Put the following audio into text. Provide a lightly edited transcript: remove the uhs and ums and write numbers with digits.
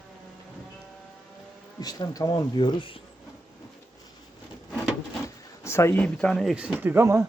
İşlem tamam diyoruz. Sayıyı bir tane eksilttik ama.